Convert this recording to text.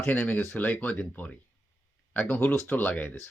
নেমে গেছিল এই কয়দিন পরেই, একদম হুলস্থুল লাগাই দিয়েছিল।